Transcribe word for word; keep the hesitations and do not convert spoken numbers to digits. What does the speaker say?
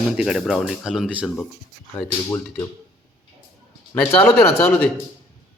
म्हणते गाड्या ब्राउनी खालून दिसन बघ, काहीतरी बोलते ते. नाही, चालू दे ना, चालू दे.